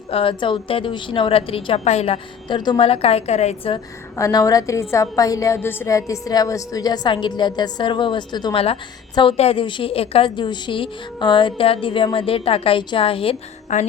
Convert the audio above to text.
चौथ्या दिवशी नवरात्रीच्या पाहिला तर तुम्हाला काय करायचं, नवरात्रीचा पहिल्या, दुसऱ्या, तिसऱ्या वस्तू ज्या सांगितल्या त्या सर्व वस्तू तुम्हाला चौथ्या दिवशी एकाच दिवशी त्या दिव्यामध्ये टाकायच्या आहेत. आणि